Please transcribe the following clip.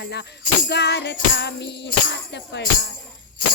उगारता मी हात पळा.